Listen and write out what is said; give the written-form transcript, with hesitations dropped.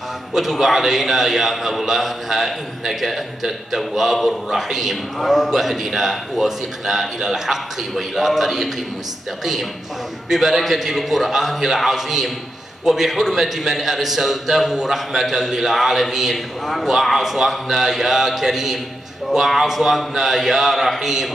وتب علينا يا مولانا إنك أنت التواب الرحيم، واهدنا ووفقنا إلى الحق وإلى طريق مستقيم ببركة القرآن العظيم وبحرمة من أرسلته رحمة للعالمين. واعف عنا يا كريم، واعف عنا يا رحيم.